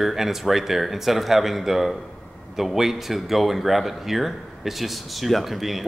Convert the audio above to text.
And it's right there. Instead of having the weight to go and grab it here, it's just super convenient.